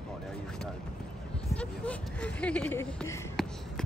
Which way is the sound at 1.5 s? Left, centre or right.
Centre.